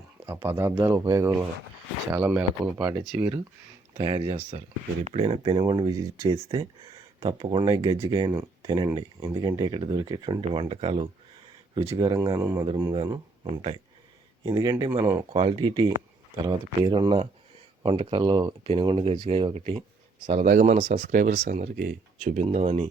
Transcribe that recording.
ఆ పదార్థాల ఉపయోగంలో చాలా మెలకువలు పాటించి వీరు తయారు చేస్తారు. మీరు ఎప్పుడైనా పెనుగొండ విజిట్ చేస్తే తప్పకుండా ఈ గజ్జికాయను తినండి. ఎందుకంటే ఇక్కడ దొరికేటువంటి వంటకాలు రుచికరంగాను మధురంగాను ఉంటాయి. ఎందుకంటే మనం క్వాలిటీ తర్వాత పేరున్న వంటకాల్లో పెనుగొండ గజ్జికాయ ఒకటి. సరదాగా మన సబ్స్క్రైబర్స్ అందరికీ చూపిందామని.